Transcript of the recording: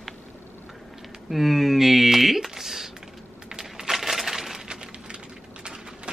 Neat.